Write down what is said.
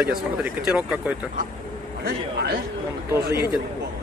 Смотри, катерок какой-то. Он тоже едет.